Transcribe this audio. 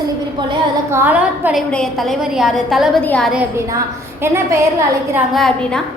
சொல்லி பிரிப்போம் இல்லையா? அதில் காலாட்படையுடைய தலைவர் யார், தளபதி யார் அப்படின்னா என்ன பெயரில் அழைக்கிறாங்க அப்படின்னா